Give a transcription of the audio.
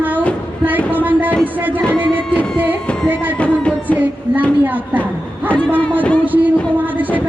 House flight commander Ishrat জাহানের নেতৃত্বে placard বহন করছে লামিয়া আক্তার। হাজী মোহাম্মদ মহসিন উপমহাদেশের।